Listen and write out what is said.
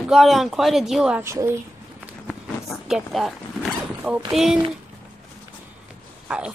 Got it on quite a deal, actually. Let's get that open.